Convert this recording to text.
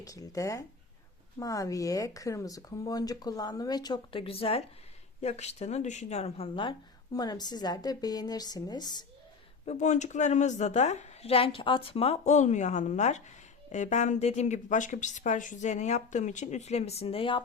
Şekilde maviye kırmızı kum boncuk kullandım ve çok da güzel yakıştığını düşünüyorum hanımlar. Umarım sizler de beğenirsiniz. Ve boncuklarımızda da renk atma olmuyor hanımlar. Ben dediğim gibi başka bir sipariş üzerine yaptığım için ütülemesini de yaptım.